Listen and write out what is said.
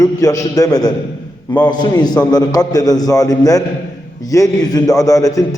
Yaşlı demeden masum insanları katleden zalimler yeryüzünde adaletin.